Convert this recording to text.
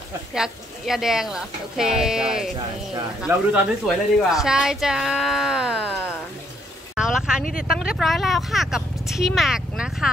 ยาแดงเหรอ โอเค ใช่ใช่ใช่เราดูตอนที่สวยเลยดีกว่า ใช่จ้า เอาละค่ะอันนี้ติดตั้งเรียบร้อยแล้วค่ะกับ T-Max นะคะ